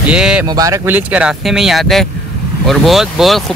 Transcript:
ये मुबारक विलेज के रास्ते में ही आता है और बहुत बहुत।